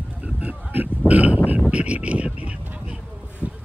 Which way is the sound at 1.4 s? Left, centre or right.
Right.